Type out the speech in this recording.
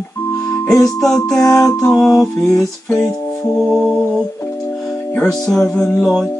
is the death of his faithful. Your servant, Lord.